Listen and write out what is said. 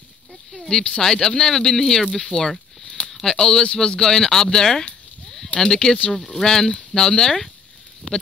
Deep side. I've never been here before. I always was going up there and the kids ran down there. But